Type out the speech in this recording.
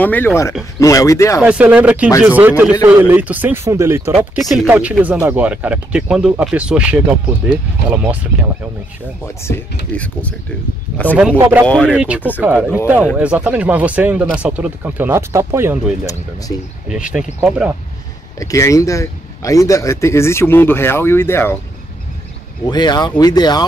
Melhora. Não é o ideal. Mas você lembra que em 18 ele foi eleito sem fundo eleitoral? Por que que ele está utilizando agora, cara? Porque quando a pessoa chega ao poder, ela mostra quem ela realmente é. Pode ser, isso com certeza. Assim Então vamos cobrar Dória, político, cara. Então, exatamente, mas você ainda nessa altura do campeonato está apoiando ele ainda, né? Sim. A gente tem que cobrar. É que ainda existe o mundo real e o ideal. O ideal.